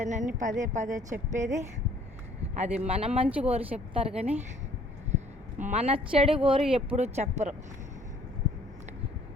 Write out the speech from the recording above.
అని పదే పదే చెప్పేది అది మన మంచి కోరి చెప్తారు కానీ మన చెడు కోరి ఎప్పుడు చెప్పరు.